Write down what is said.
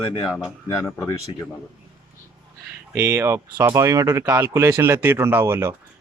തന്നെയാണ് ഞാൻ പ്രതീക്ഷിക്കുന്നത്. ഈ സ്വാഭാവികമായിട്ടൊരു കാൽക്കുലേഷനിൽ എത്തിയിട്ടുണ്ടാവുമല്ലോ.